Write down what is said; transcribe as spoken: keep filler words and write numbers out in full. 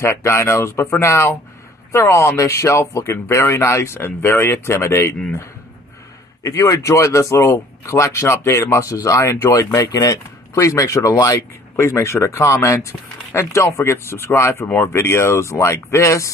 Techdinos, but for now, they're all on this shelf looking very nice and very intimidating. If you enjoyed this little collection update as much as I enjoyed making it, please make sure to like, please make sure to comment, and don't forget to subscribe for more videos like this.